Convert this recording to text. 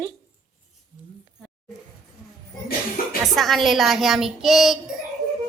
असा आणलेला आहे आम्ही केक.